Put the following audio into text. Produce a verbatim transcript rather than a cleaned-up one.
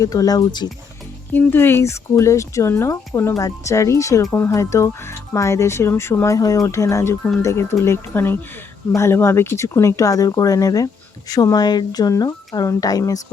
তোলা উচিত। কিন্তু এই স্কুলের জন্য কোনো বাচ্চারই সেরকম হয়তো মায়েদের সেরকম সময় হয়ে ওঠে না যে ঘুম থেকে তুলে একটুখানি ভালোভাবে কিছুক্ষণ একটু আদর করে নেবে সময়ের জন্য, কারণ টাইমে স্কুল।